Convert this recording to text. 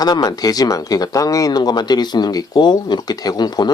하나만 대지만, 그러니까 땅에 있는 것만 때릴 수 있는 게 있고, 이렇게 대공포는.